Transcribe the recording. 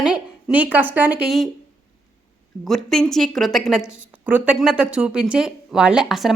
నీ కష్టానికి గుర్తించి కృతజ్ఞత చూపించే వాళ్ళే అసలు.